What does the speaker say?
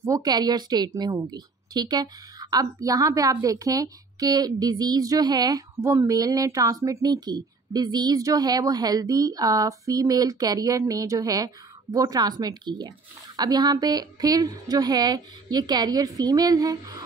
वो career state में होगी, ठीक है। अब यहाँ पे आप देखें कि डिज़ीज़ जो है वो मेल ने ट्रांसमिट नहीं की, डिज़ीज़ जो है वो healthy female career ने जो है वो ट्रांसमिट की है। अब यहाँ पे फिर जो है ये कैरियर फीमेल है।